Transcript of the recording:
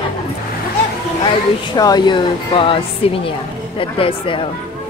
I will show you for souvenir that they sell.